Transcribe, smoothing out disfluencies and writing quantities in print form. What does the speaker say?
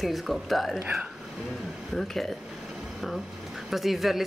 Tillskåp där. Okej. Ja. Fast det är väldigt